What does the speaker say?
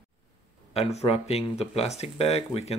Unwrapping the plastic bag, we can